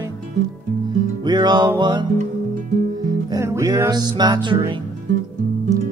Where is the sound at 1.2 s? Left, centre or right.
Centre.